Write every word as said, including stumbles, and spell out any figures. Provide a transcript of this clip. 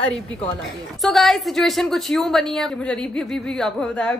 अरीब की कॉल आ गई है। So guys situation कुछ यूं बनी है कि मुझे अरीब की अभी भी आपको बताया।